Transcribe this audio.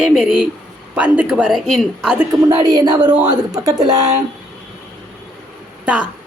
அதேமாரி பந்துக்கு வர இன், அதுக்கு முன்னாடி என்ன வரும்? அதுக்கு பக்கத்தில் தா.